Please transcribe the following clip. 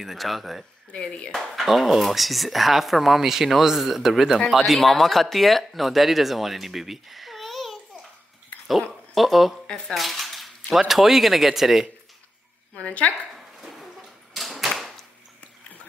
The chocolate. Oh, she's half for mommy. She knows the rhythm. Adi mama khati hai? No, daddy doesn't want any, baby. Oh, uh-oh. I fell. What toy are you gonna get today? Wanna check?